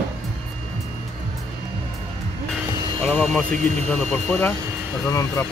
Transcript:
Ahora vamos a seguir limpiando por fuera, pasando un trapo.